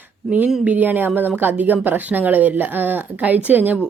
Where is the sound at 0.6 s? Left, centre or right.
Right.